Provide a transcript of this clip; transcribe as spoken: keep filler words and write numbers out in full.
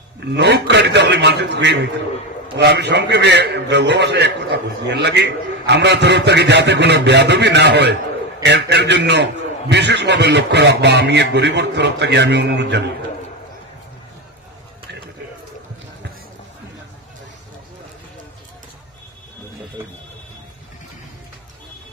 নৌকা দিতে হলে মানুষ তুই হইতে। আমি সংক্ষেপে ভাষায় এক কথা বলছি, এর লাগি আমরা তরফ থেকে যাতে কোনো বেয়াদবি না হয় এর এর জন্য বিশেষভাবে লক্ষ্য রাখবা। আমি এক গরিবের তরফ থেকে আমি অনুরোধ জানাই।